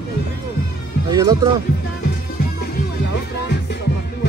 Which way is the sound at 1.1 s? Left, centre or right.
Centre.